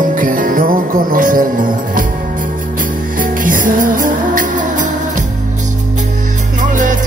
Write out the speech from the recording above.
Que no conoce el mar. Quizás no le.